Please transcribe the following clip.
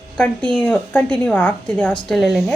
Continue ಆಗ್ತಿದೆ ಹಾಸ್ಟೆಲಲ್ಲೇ.